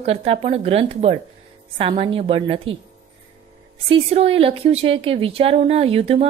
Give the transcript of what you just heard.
કરતાં પણ ગ્રંથબળ સામાન્ય બળ નથી. સિસરોએ લખ્યું છે કે વિચારોના યુદ્ધમાં.